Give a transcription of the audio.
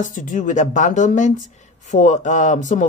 To do with abandonment for some of.